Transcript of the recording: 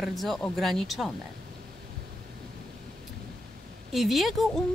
Bardzo ograniczone. I w jego